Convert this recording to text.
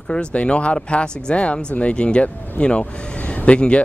They know how to pass exams, and they can get, you know, they can get